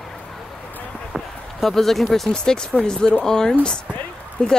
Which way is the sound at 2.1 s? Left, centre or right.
Centre.